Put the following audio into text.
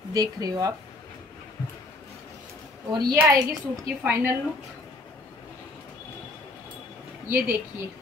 देख रहे हो आप। और ये आएगी सूट की फाइनल लुक, ये देखिए।